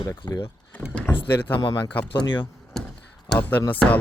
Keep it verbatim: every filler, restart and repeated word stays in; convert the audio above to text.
Bırakılıyor. Üstleri tamamen kaplanıyor. Altlarına sağlam.